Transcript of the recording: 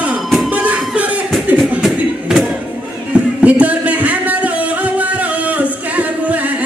Madax sare. Doctor Maxamed oo arooskaagu.